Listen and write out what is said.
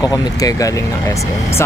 Commute kayo galing ng SM. Sa